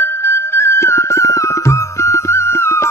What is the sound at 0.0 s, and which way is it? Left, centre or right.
Music, left.